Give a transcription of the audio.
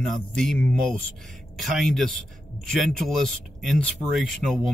Not the most kindest, gentlest, inspirational woman.